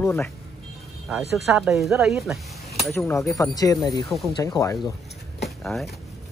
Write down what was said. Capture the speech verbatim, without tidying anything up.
Luôn này. Đấy, xước sát đây rất là ít này. Nói chung là cái phần trên này thì không không tránh khỏi được rồi. Đấy.